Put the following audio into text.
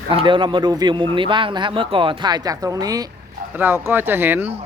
อ่ะเดี๋ยวเรามาดูวิวมุมนี้บ้างนะฮะ เมื่อก่อนถ่ายจากตรงนี้ เราก็จะเห็น